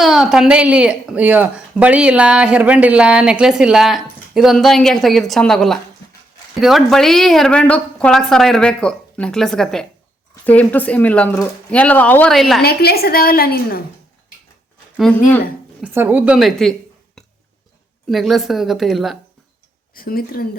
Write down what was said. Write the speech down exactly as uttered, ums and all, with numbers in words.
ತಂದೆ ಇಲ್ಲಿ ಅಯ್ಯೋ, ಬಳಿ ಇಲ್ಲ, ಹೇರ್ಬ್ಯಾಂಡ್ ಇಲ್ಲ, ನೆಕ್ಲೆಸ್ ಇಲ್ಲ. ಇದೊಂದು ಹಂಗೆ ಯಾಕೆ ತೆಗಿಯೋದು ಚಂದ ಆಗೋಲ್ಲ. ಇದು ಒಟ್ಟು ಬಳಿ, ಹೇರ್ಬ್ಯಾಂಡು, ಕೊಳಕ್ ಸರ ಇರಬೇಕು. ನೆಕ್ಲೆಸ್ ಗತೆ same to same ಇಲ್ಲ ಅಂದ್ರು ಎಲ್ಲದು ಅವರ ಇಲ್ಲ. ನೆಕ್ಲೆಸ್ ಅದಾವಲ್ಲ ನಿನ್ನು. ಹ್ಞೂ ಸರ್, ಉದ್ದೊಂದೈತಿ, ನೆಕ್ಲೆಸ್ ಗತೆ ಇಲ್ಲ. ಸುಮಿತ್ರಂದ.